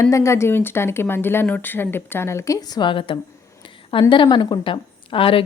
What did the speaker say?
ఆనందంగా జీవించడానికి Manjula nutrition tip ఛానల్కి స్వాగతం. అందరం అనుకుంటాం ఆరోగ్యం.